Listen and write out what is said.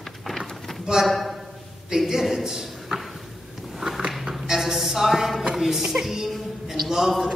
But they did it as a sign of the esteem and love that